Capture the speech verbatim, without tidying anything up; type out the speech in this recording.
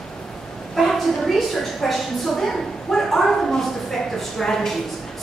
Back to the research question, so then what are the most effective strategies?